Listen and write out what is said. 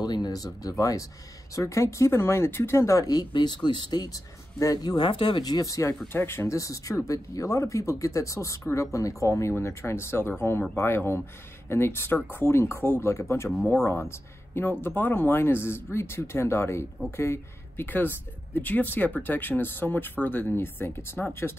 Building as a device. So keep in mind that 210.8 basically states that you have to have a GFCI protection. This is true, but a lot of people get that so screwed up when they call me when they're trying to sell their home or buy a home, and they start quoting code like a bunch of morons. You know, the bottom line is read 210.8, okay? Because the GFCI protection is so much further than you think. It's not just